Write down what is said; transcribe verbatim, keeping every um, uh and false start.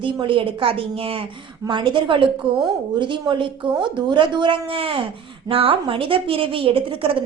உறுதிமொழி எடுக்காதீங்க. மனிதர்களுக்கும் உறுதிமொழிக்கும் தூர தூரங்க. நாம் மனித பிறவி எடுத்திருக்கிறது.